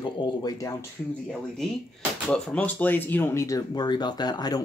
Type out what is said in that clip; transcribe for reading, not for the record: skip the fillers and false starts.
Go all the way down to the LED. But for most blades, you don't need to worry about that. I don't.